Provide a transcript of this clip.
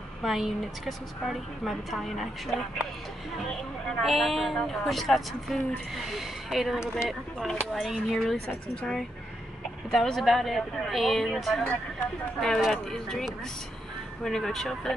My unit's Christmas party, my battalion actually. And we just got some food, ate a little bit. Wow, the lighting in here really sucks, I'm sorry. But that was about it. And now we got these drinks. We're gonna go chill for the